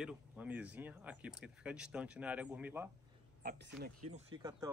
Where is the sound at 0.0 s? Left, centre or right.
Centre.